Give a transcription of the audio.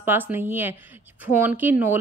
पास नहीं है। फ़ोन की।